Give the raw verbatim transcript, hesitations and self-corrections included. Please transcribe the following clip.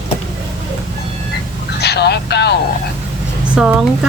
สองเก้า สอง